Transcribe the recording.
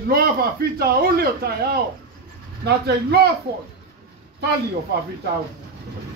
Iloa faafitauli o taeao, na te iloa foi tali o faafitauli.